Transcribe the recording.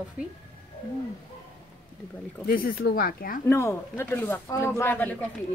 Coffee. The Bali coffee. This is luwak, yeah? No, not the luwak. Oh, the Gula Bali coffee.